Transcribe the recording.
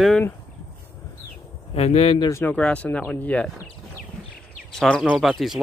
Soon. And then there's no grass in that one yet. So I don't know about these.